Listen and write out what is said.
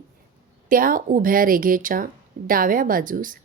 त्या उभ्या रेघेच्या डाव्या बाजूस.